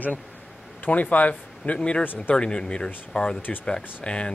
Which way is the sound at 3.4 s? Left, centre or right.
Left.